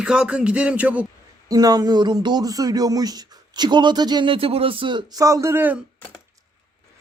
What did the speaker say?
Kalkın gidelim çabuk. İnanmıyorum, doğru söylüyormuş. Çikolata cenneti burası. Saldırın.